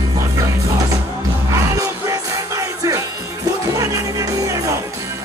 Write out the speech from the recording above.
All who praise Almighty, put one hand in the air now.